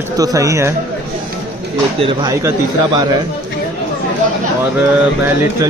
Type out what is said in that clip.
तो सही है, ये तेरे भाई का तीसरा बार है और मैं लिटरली।